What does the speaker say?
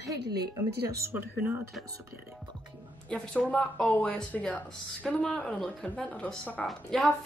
Helt i læ, og med de der sorte hønder og det der, så bliver det fucking meget. Jeg fik solet mig, og så fik jeg skyllet mig under noget koldt vand, og det var så rart. Jeg har